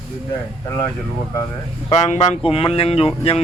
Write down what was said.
ยืนได้ กันลาจะรู้ว่าการไหม บางกลุ่มมันยังอยู่ยัง